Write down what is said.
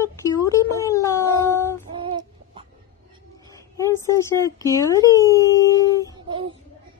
Cutie, my love. You're such a cutie.